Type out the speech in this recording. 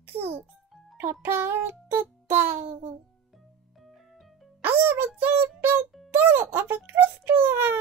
Keys, prepare today. I am a giant big donut of Equestria.